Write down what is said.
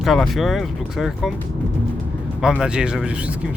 Kalafiorem, z bukserką. Mam nadzieję, że będzie wszystkim.